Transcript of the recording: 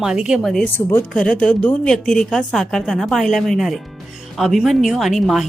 मालिकेमध्ये सुबोध खरं तर दोन व्यक्तिरेखा साकारताना पाहायला मिळणार आहे, अभिमन्यू आणि माही.